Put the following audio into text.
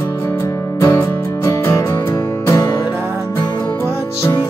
But I know what she